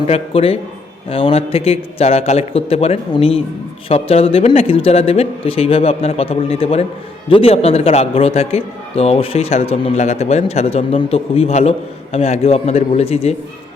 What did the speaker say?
Contact করে ওনার থেকে চারা কালেক্ট করতে পারেন। উনি সব চারা তো দেবেন না, কিছু চারা দেবেন, তো সেইভাবে আপনারা কথা বলে নিতে পারেন। যদি আপনাদের কারো আগ্রহ থাকে তো অবশ্যই সাদা চন্দন লাগাতে পারেন। সাদা চন্দন তো খুবই ভালো, আমি আগেও আপনাদের বলেছি যে।